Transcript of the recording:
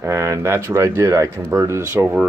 And that's what I did. I converted this over.